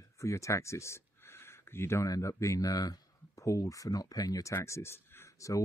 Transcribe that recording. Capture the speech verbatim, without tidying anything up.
For your taxes, because you don't end up being uh, pulled for not paying your taxes. So.